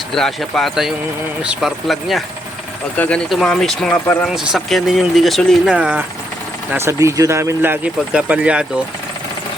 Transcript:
Grasya pa ata yung spark plug niya. Pagka ganito mga mix, mga parang sasakyan ninyong di gasolina, nasa video namin lagi pagka palyado.